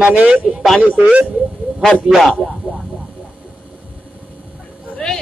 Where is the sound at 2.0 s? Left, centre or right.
Centre.